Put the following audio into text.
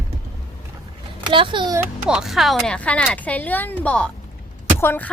แล้วคือหัวเข่าเนี่ยขนาดใช้เลื่อนเบาะ คนขับ